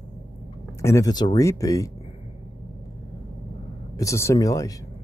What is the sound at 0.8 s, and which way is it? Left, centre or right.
Speech, centre.